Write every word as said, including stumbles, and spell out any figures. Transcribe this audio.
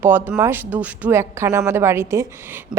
বদমাস দুষ্টু একখানা আমাদের বাড়িতে।